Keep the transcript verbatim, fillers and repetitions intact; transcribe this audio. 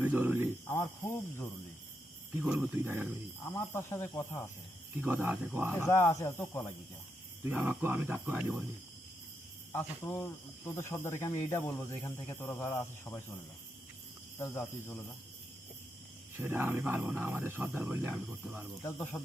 জরুরি। আমার খুব জরুরি। কি করবো তুই দেখা করি? আমার তার সাথে কথা আছে। কি কথা আছে কো? সে যা আছে আর তো কলা কি? তুই আমাকে কো, আমি তাকে কয়া দেবো নি। আচ্ছা, তোর তোদের সর্দারকে আমি এইটা বলবো যে এখান থেকে তোরা যারা আছে সবাই চলে যা। তাহলে যা, তুই চলে যা। সেটা আমি পারবো না, আমাদের সর্দার বললে আমি করতে পারবো। তাহলে তোর সর্দার।